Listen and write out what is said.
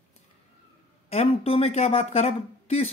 M2 में क्या बात कर रहा है, 30।